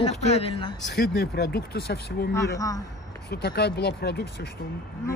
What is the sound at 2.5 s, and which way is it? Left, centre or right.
Speech, centre.